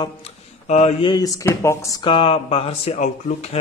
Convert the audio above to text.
ये इसके बॉक्स का बाहर से आउटलुक है।